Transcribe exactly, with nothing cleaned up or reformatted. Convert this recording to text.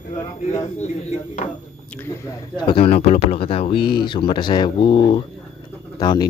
Sebagaimana bolo-bolo ketahui, Sumber Sewu tahun ini.